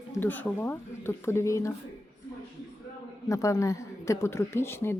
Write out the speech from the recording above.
Душова, тут подвійна. Напевне, типу тропічний.